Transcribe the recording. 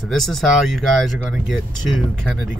So this is how you guys are going to get to Kennedy.